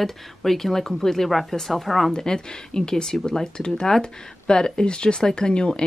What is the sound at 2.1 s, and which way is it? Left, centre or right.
Speech, left.